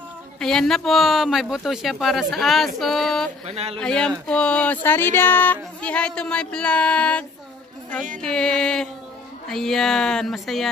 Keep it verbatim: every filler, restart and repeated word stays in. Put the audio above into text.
Ayan na po, may buto siya para sa aso. Ayan po, Sarida, say hi to my vlog. Okay. Ayan, masaya.